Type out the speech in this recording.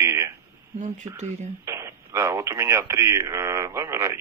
04. Да, вот у меня три номера.